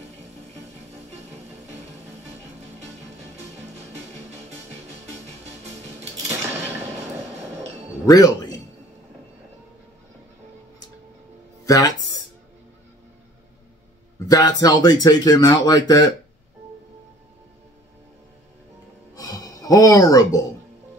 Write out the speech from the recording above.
Really? That's how they take him out like that? Horrible.